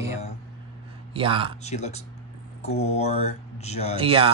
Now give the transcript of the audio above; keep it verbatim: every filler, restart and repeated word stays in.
Yeah. She looks gorgeous. Yeah.